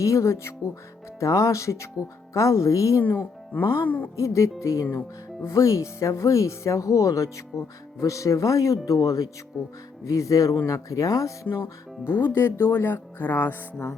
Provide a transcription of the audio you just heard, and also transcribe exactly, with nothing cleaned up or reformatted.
Білочку, пташечку, калину, маму і дитину. Вийся, вийся, голочко, вишиваю долечку, візерунок рясно, буде доля красна.